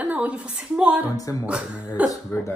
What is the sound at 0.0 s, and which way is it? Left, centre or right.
A woman's voice, centre.